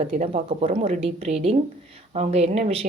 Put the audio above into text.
பற்றி தான் பார்க்க போகிறோம். ஒரு டீப் ரீடிங். அவங்க என்ன விஷயம்.